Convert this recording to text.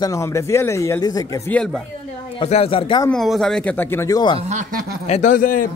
Los hombres fieles y él dice que fiel va. O sea, el sarcasmo, vos sabés que hasta aquí no llegó, va. Entonces,